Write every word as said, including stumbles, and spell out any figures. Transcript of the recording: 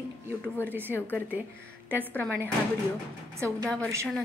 यूट्यूबवरती सेव्ह करते. त्याचप्रमाणे हा व्हिडिओ चौदा वर्षानंतर.